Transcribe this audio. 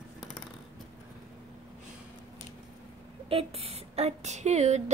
It's a 2.